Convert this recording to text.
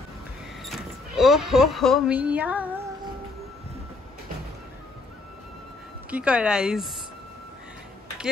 অ' হো হো মিয়া, কি কয় ৰাইজ?